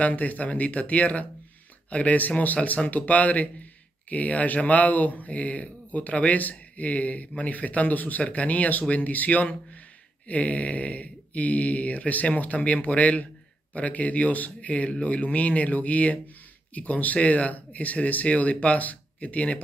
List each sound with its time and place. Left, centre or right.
0.0 s speech: left